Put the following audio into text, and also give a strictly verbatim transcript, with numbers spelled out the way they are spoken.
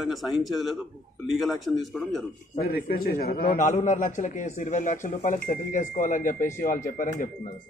సహించేది లేదు, legal action తీసుకోవడం జరుగుతుంది. మీరు రిక్వెస్ట్ చేశారా? నాలుగున్నర లక్షల కేసు ఇరవై లక్షల రూపాయలకు సెటిల్ చేసుకోవాలని చెప్పేసి వాళ్ళు చెప్పారని చెప్తున్నారు.